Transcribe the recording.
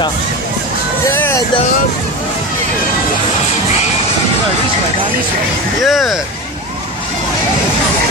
Yeah, dog. No, this way, down this way. Yeah.